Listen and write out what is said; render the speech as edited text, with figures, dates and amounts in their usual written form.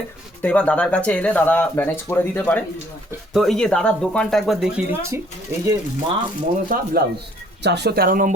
তো এবার দাদার কাছে এলে দাদা ম্যানেজ করে দিতে পারে। তো এই যে দাদার দোকানটা একবার দেখিয়ে দিচ্ছি, এই যে মা মনসা ব্লাউজ, 413 নম্বর।